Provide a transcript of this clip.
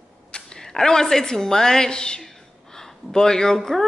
I don't want to say too much, but your girl.